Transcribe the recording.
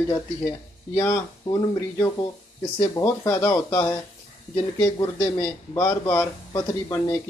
जाती है। या उन मरीजों को इससे बहुत फ़ायदा होता है जिनके गुर्दे में बार बार पथरी बनने की।